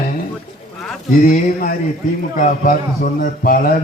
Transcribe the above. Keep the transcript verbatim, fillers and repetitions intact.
இதே மாதிரி திமுக பார்த்து சொன்ன பல.